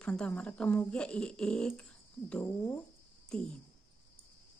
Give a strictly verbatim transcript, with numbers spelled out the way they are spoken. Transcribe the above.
फंदा हमारा कम हो गया, ये एक दो तीन।